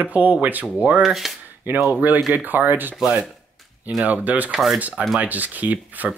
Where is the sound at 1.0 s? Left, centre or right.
Centre.